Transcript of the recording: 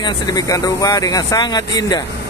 Dengan sedemikian rupa, dengan sangat indah.